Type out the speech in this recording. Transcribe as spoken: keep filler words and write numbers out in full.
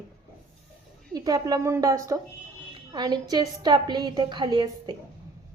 इथे आपला मुंडा असतो आणि चेस्ट आपली इथे खाली असते.